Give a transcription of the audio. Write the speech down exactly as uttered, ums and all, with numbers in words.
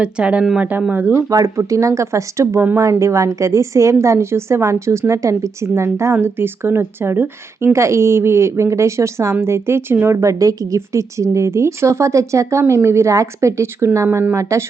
వచ్చాడనమాట మధు. వాడు పుట్టినాక ఫస్ట్ బొమ్మ అండి వానికి అది. సేమ్ దాన్ని చూస్తే వాడిని చూసినట్టు అనిపించిందంట, అందుకు తీసుకొని వచ్చాడు. ఇంకా ఈ వెంకటేశ్వర స్వామిది అయితే చిన్నోడు బర్త్డేకి గిఫ్ట్ ఇచ్చిండేది. సోఫా తెచ్చాక మేము ఇవి ర్యాక్స్ పెట్టించుకున్నాం అనమాట.